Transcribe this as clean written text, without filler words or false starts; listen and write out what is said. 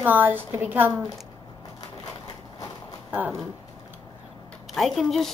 Moz to become, I can just